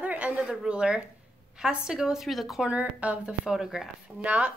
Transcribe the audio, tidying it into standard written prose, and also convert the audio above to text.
Other end of the ruler has to go through the corner of the photograph, not